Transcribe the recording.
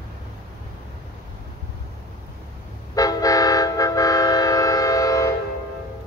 (no speech)